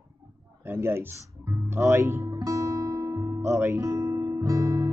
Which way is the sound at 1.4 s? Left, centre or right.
Right.